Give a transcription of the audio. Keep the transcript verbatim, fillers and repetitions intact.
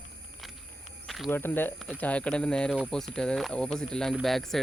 സുഖേട്ടന്റെ ചായക്കടേന്റെ നേരെ ഓപ്പോസിറ്റ്, അതായത് ഓപ്പോസിറ്റ് അല്ല, അതിന്റെ ബാക്ക് സൈഡ്.